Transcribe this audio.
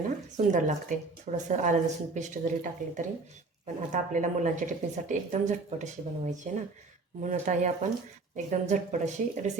ना सुंदर लागते. थोडंसं आलं लसूण पेस्ट जरी टाकली तरी. पण आता आपल्याला मुलांच्या टिफिनसाठी एकदम झटपट अशी बनवायची आहे ना, म्हणून आता ही आपण एकदम झटपट अशी रेसिपी.